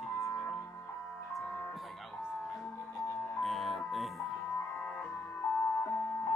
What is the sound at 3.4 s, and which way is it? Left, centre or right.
Music, centre.